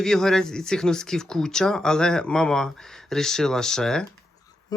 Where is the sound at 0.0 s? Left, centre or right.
Centre.